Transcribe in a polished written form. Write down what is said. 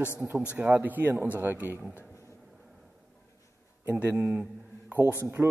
Christentums gerade hier in unserer Gegend. In den großen Klöstern.